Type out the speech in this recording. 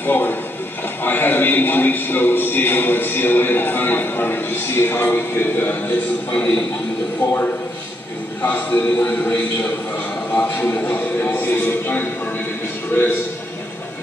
Forward. I had a meeting 2 weeks ago with CAO and CLA and the planning department to see how we could get some funding to move it forward. It would cost anywhere in the range of about 200,000 CAO, the planning department, and Ms. Perez.